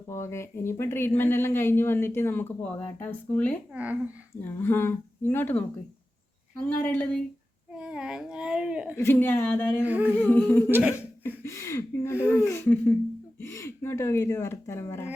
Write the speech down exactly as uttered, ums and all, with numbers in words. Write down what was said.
പോകെ. ഇനിയിപ്പം ട്രീറ്റ്മെന്റ് എല്ലാം കഴിഞ്ഞ് വന്നിട്ട് നമുക്ക് പോകാം കേട്ടോ സ്കൂളിൽ. ആഹാ, ഇങ്ങോട്ട് നോക്ക്. അങ്ങാരുള്ളത്? പിന്നെ ആധാരെ നോക്ക്. ഇങ്ങോട്ട് നോക്ക്, ഇങ്ങോട്ട് നോക്കിയിട്ട് വർത്താനം പറ.